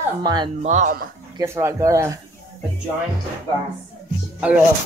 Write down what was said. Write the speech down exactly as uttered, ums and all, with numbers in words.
My mom. Guess what I got her? A giant bath. I got a